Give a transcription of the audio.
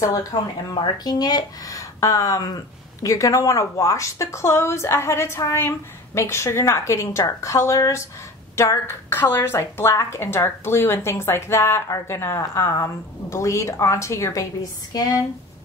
Silicone and marking it. You're gonna wanna wash the clothes ahead of time. Make sure you're not getting dark colors. Dark colors like black and dark blue and things like that are gonna bleed onto your baby's skin.